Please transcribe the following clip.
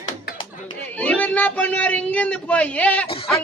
இவர் என்ன பண்ணுவாரு, இங்கிருந்து போய்.